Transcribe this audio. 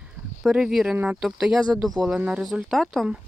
Перевірена, тобто я задоволена результатом.